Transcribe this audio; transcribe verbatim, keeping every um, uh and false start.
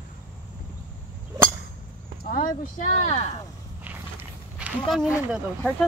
아이고, 샷. 뒷땅 했는데도 잘 쳤.